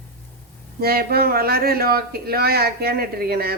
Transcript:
ഞാൻ ഇപ്പം വളരെ ലോ ആക്കിയാണ് ഇട്ടിരിക്കണേ.